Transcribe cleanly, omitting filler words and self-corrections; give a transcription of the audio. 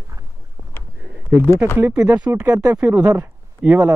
एक दो क्लिप इधर शूट करते हैं, फिर उधर ये वाला।